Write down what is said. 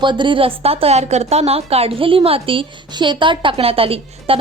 पदरी रस्ता तयार करताना काढलेली माती शेतात टाकण्यात आली.